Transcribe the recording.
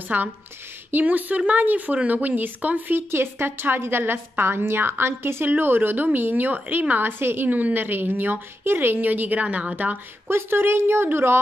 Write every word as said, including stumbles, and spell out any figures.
I musulmani furono quindi sconfitti e scacciati dalla Spagna, anche se il loro dominio rimase in un regno, il Regno di Granada. Questo regno durò